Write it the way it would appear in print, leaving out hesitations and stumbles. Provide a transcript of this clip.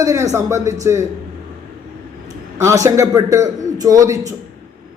സംബന്ധിച്ച് ആശങ്കപ്പെട്ട് ചോദിച്ചു.